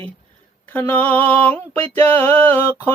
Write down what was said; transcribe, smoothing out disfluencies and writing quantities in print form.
ถ้าน้องไปเจอค